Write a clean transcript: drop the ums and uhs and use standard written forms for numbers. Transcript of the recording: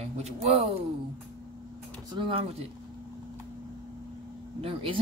Which, whoa! Something wrong with it. There isn't.